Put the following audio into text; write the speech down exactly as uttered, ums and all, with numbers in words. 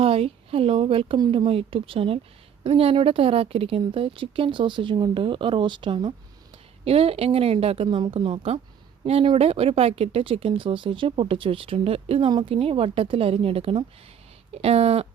Hi, hello, welcome to my YouTube channel. ഇത് ഞാനിവിടെ തയ്യാറാക്കിയിരിക്കുന്നത് ചിക്കൻ സോസേജും കൊണ്ട് റോസ്റ്റാണ്. ഇത് എങ്ങനെ ഉണ്ടാക്കുന്നത് നമുക്ക് നോക്കാം. ഞാനിവിടെ ഒരു packet chicken sausage പൊട്ടിച്ച് വെച്ചിട്ടുണ്ട്. ഇത് നമുക്കിനി വട്ടത്തിൽ അരിഞ്ഞെടുക്കണം.